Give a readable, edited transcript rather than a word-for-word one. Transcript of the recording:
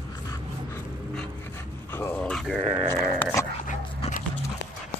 Good girl.